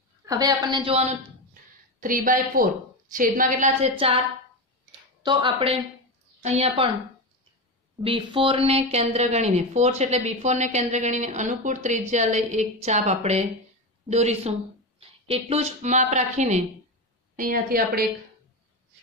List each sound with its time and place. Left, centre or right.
0.2 s a woman's voice: centre
5.2 s a woman's voice: centre
8.0 s a woman's voice: right